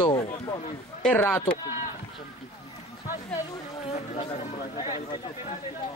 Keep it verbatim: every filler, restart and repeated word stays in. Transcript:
Errato.